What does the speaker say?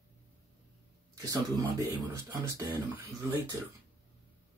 Because some people might be able to understand them and relate to them.